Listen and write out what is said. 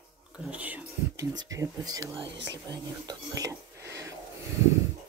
Короче, в принципе, я бы взяла, если бы они тут были.